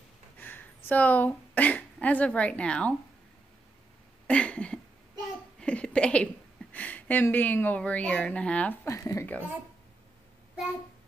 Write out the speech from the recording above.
So, as of right now, babe, him being over a year and a half, there he goes.